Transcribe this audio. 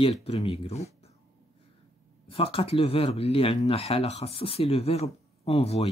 هي ال premier groupe. فقط le verbe اللي عندنا حالة خاصة، c'est le verbe envoyer.